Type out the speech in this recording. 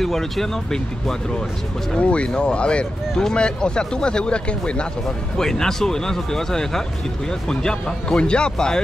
El huarochirano, 24 horas, supuestamente. Uy, no, a ver, tú me aseguras que es buenazo, papi. Buenazo, buenazo, te vas a dejar y tú ya con yapa. Con yapa.